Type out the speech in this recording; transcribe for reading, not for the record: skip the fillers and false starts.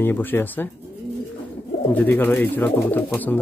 নিয়ে বসে আছে। যদি কারো এই জোড়া কবুতর পছন্দ।